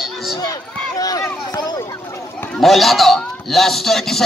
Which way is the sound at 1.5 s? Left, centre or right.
Left.